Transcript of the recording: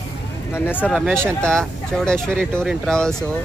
ನನ್ನ ಹೆಸರು ರಮೇಶ್ ಅಂತ, ಚೌಡೇಶ್ವರಿ tour and travels.